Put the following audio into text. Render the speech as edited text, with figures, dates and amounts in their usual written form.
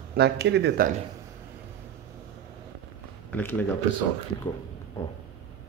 Naquele detalhe. Olha que legal, pessoal, que ficou. Ó.